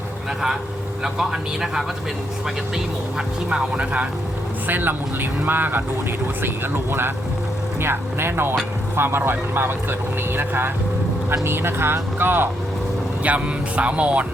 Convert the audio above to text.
นะคะ แล้วก็อันนี้นะคะก็จะเป็นสปาเกตตี้หมูผัดขี้เมานะคะ เส้นละมุนลิ้นมากอะดูดิดูสีก็รู้แล้ว เนี่ยแน่นอนความอร่อยมันมาบังเกิดตรงนี้นะคะ อันนี้นะคะก็ ยำแซลมอน